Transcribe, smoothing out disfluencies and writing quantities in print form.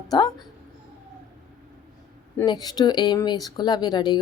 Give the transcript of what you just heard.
Next ఏం వేసుకోవాలో అవి రెడీగా.